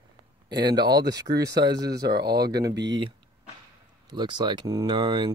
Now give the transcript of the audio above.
And all the screw sizes are all going to be, looks like 9